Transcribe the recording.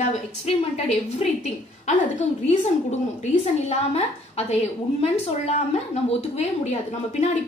Experimented everything. ஆனால் அதுக்கு reason கொடுக்கணும். ரீசன் இல்லாம அதை உண்மைன்னு சொல்லாம நம்ம ஒத்துக்கவே முடியாது. நம்ம பின்னாடி.